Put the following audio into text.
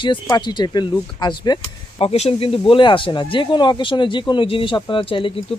Party টাইপের look আসবে। Occasion কিন্তু বলে আসে না, যে কোনো অকেশনে যে কোনো জিনিস আপনারা চাইলে কিন্তু।